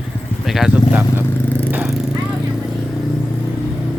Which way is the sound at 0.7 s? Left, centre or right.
Right.